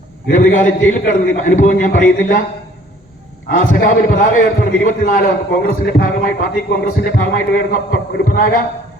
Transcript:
നിരവധി കാലം ജയിലിൽ കിടന്ന അനുഭവം ഞാൻ പറയുന്നില്ല. ആ സഖാവിന് പതാക ഉയർത്തണം. 24 കോൺഗ്രസിന്റെ ഭാഗമായി, പാർട്ടി കോൺഗ്രസിന്റെ ഭാഗമായിട്ട് ഉയർന്ന ഒരു പതാക.